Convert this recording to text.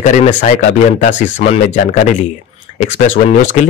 अधिकारी ने सहायक अभियंता से इस संबंध में जानकारी ली है। Express one news के लिए।